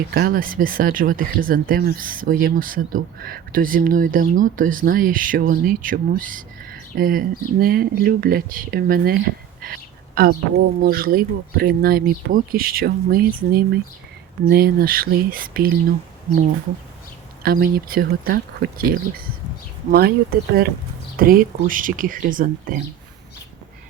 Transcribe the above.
Зарікалась висаджувати хризантеми в своєму саду. Хто зі мною давно, той знає, що вони чомусь не люблять мене. Або, можливо, принаймні поки що ми з ними не знайшли спільну мову. А мені б цього так хотілося. Маю тепер три кущики хризантем.